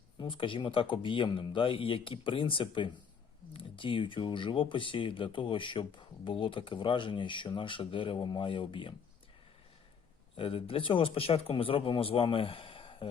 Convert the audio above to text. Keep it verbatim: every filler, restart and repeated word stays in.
Ну, скажімо так, об'ємним, да, і які принципи діють у живописі для того, щоб було таке враження, що наше дерево має об'єм. Для цього спочатку ми зробимо з вами.